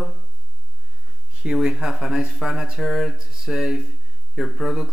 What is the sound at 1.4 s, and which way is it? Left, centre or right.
Speech, centre.